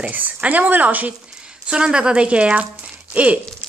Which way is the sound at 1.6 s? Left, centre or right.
Centre.